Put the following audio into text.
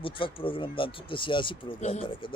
Mutfak programından tut da siyasi programlara kadar.